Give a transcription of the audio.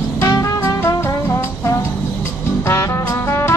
(no speech)